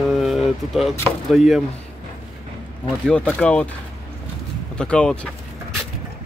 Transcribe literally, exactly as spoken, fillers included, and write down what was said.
Тут даємо. От, і от така от, отака от.